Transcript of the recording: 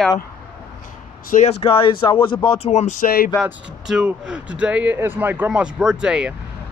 Yeah. So yes, guys, I was about to say that today is my grandma's birthday.